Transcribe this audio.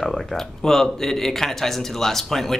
Like that. Well, it kind of ties into the last point, which